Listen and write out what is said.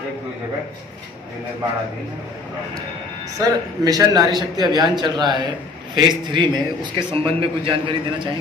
एक दो जगह जो निर्माणाधीन है। सर, मिशन नारी शक्ति अभियान चल रहा है फेज 3 में, उसके संबंध में कुछ जानकारी देना चाहेंगे?